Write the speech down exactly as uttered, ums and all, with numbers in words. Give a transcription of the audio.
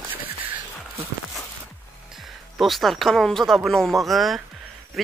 Dostlar, kanalımıza da abunə olmağı,